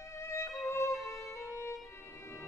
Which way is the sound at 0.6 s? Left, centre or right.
Left.